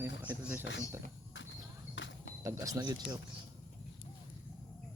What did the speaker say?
Mga idol sa atong talong. Tagas na gyud siya.